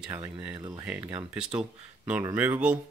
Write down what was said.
Detailing their little handgun pistol, non-removable.